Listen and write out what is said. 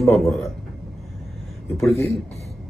అనుకున్నారా? ఇప్పటికి.